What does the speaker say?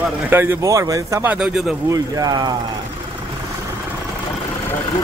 Tá indo embora, mas é sabadão, dia do hambúrguer. Ah.